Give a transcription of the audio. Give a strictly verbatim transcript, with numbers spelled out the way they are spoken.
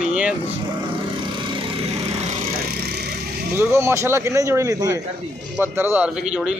नहीं है। बुजुर्गों, माशाल्लाह, कितने जोड़ी ली है? बहत्तर हज़ार रुपये की जोड़ी।